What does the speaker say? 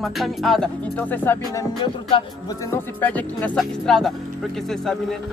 Uma caminhada. Então cê sabe, né, meu truta, você não se perde aqui nessa estrada. Porque cê sabe, né?